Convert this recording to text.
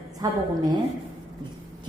사복음에.